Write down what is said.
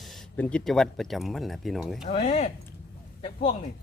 เป็นกิจวัตรประจำวันนะพี่น้องเอ้ย เอาเว้ยจากพวกนี่